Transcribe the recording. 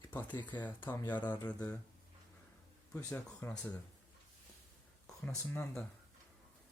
İpotekaya tam yararlıdır. Bu isə kuxnasıdır. Kuxnasından da.